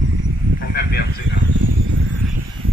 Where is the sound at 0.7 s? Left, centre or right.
Left.